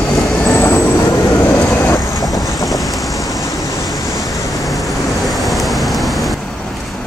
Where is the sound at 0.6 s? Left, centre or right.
Left.